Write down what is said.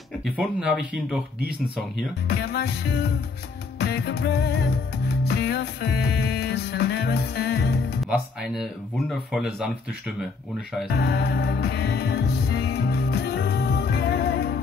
Gefunden habe ich ihn durch diesen Song hier. Get my shoes, take a breath, see your face and everything. Was eine wundervolle, sanfte Stimme, ohne Scheiß. I can't see to get.